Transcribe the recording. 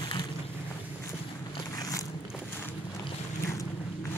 (no speech)